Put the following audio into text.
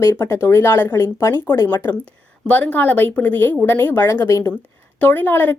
மேற்பட்ட தொழிலாளர்களின் பணிக்கொடை மற்றும் வருங்கால வைப்பு நிதியை உடனே வழங்க வேண்டும். தொழிலாளருக்கு.